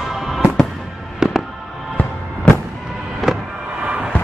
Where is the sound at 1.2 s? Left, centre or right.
Centre.